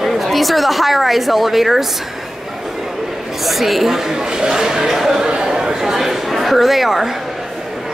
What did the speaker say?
These are the high-rise elevators. Let's see. Here they are.